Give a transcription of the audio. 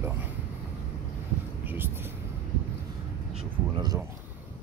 Juste نشوفوا ونرجعوا.